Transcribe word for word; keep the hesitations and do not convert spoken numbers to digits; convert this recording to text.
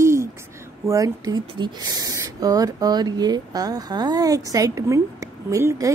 One two three और और ये आहा एक्साइटमेंट मिल गई।